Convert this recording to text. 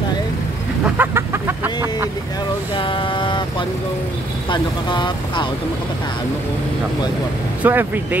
Siyempre, di karon ka kuan kung paano ka kapakaon sa mga kabataan mo kung may kwarta. So every day.